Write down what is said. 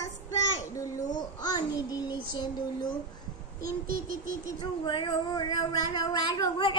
Subscribe dulu, on notification dulu. Tin.